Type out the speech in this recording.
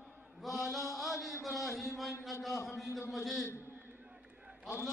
व अला आलि इब्राहीम इन्नका हमीदुम मजीद।